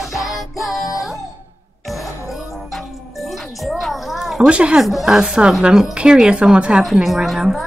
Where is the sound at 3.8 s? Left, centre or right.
Centre.